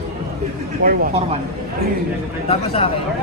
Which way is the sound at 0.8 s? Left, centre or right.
Centre.